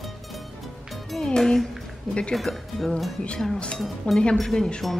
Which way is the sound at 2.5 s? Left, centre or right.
Left.